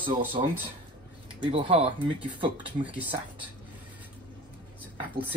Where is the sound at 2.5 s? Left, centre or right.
Centre.